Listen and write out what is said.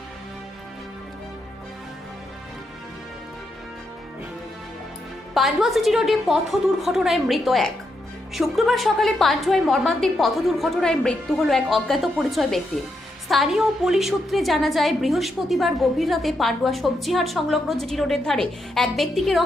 Pandua city রোডে পথ দুর্ঘটনায় মৃত এক। শুক্রবার সকালে পান্ডুয়ায় মর্মান্তিক পথ দুর্ঘটনায় মৃত্যু হলো এক অজ্ঞাত পরিচয় ব্যক্তির। স্থানীয় ও পুলিশ সূত্রে জানা যায়, বৃহস্পতিবার গভীর রাতে পান্ডুয়া সবজিহাট সংলগ্ন জিটি রোডের ধারে এক ব্যক্তিকে।